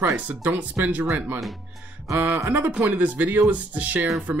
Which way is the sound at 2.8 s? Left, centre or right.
Right.